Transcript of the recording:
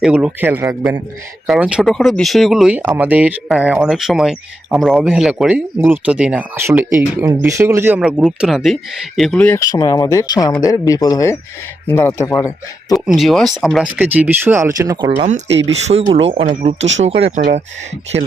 এগুলো খেয়াল রাখবেন, কারণ ছোটোখাটো বিষয়গুলোই আমাদের অনেক সময় আমরা অবহেলা করি, গুরুত্ব দিই না। আসলে এই বিষয়গুলো যদি আমরা গুরুত্ব না দিই, এগুলোই এক সময় আমাদের বিপদ হয়ে দাঁড়াতে পারে। তো ভিউয়ার্স, আমরা আজকে যে বিষয়ে আলোচনা করলাম এই বিষয়গুলো অনেক গুরুত্ব সহকারে আপনারা খেয়াল।